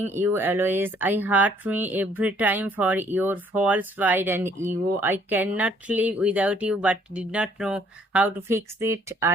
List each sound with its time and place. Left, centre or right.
0.0 s speech: centre